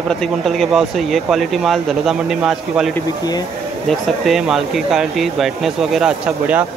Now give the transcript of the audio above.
प्रति क्विंटल के भाव से ये क्वालिटी माल दलोदा मंडी में आज की क्वालिटी बिकी है। देख सकते हैं माल की क्वालिटी, ब्राइटनेस वगैरह अच्छा बढ़िया।